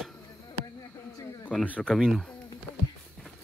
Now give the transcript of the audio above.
Con nuestro camino.